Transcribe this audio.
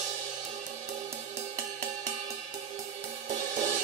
(no speech)